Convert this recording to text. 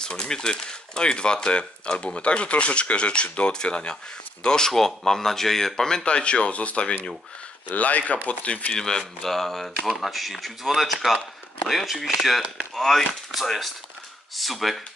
Są limity. No i dwa te albumy. Także troszeczkę rzeczy do otwierania doszło. Mam nadzieję. Pamiętajcie o zostawieniu lajka pod tym filmem, naciśnięciu dzwoneczka. No i oczywiście, oj, co jest? Subek.